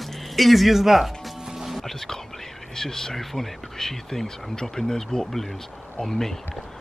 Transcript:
Easy as that. I just can't believe it. It's just so funny because she thinks I'm dropping those water balloons on me.